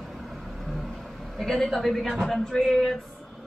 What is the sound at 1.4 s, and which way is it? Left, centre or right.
Speech, centre.